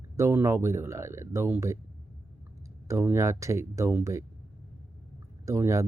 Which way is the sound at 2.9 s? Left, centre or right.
Centre.